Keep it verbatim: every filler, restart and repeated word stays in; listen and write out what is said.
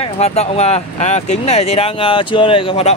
Hoạt động à, à kính này thì đang uh, chưa để hoạt động.